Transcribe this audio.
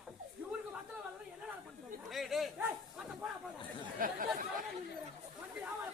இவருக்கு வத்தல வரல, என்னடா பண்றது? டேய் டேய். ஏய், மத்த போடா போடா. வந்து வியாபாரம்.